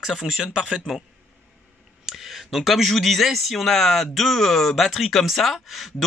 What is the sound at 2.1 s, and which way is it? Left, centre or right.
Speech, centre.